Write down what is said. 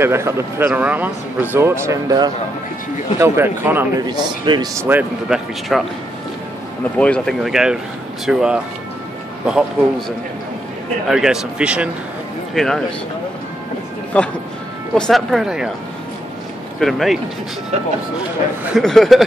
Go back up to Panorama Resort and help out Connor move his sled into the back of his truck. And the boys, I think, are going to go to the hot pools and maybe go some fishing. Who knows? What's that, Brad? Bit of meat.